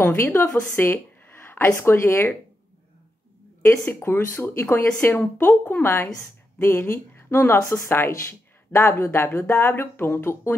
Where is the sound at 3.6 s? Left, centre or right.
Left.